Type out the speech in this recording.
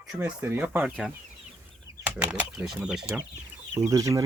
Kümesleri yaparken şöyle flaşımı da açacağım. Bıldırcınların